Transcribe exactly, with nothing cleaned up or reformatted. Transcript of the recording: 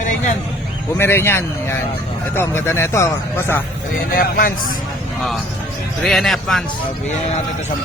Yan. Pomeranian. Yan. Ito, ang ganda na ito. Boss ah. Three and a half months. Ah. Three and a half months. Oh, bigyan natin ito sa